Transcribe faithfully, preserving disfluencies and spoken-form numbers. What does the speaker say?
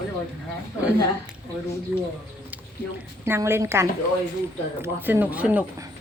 นั่งเล่นกัน สนุกสนุก